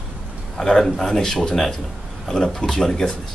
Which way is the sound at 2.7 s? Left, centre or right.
Centre.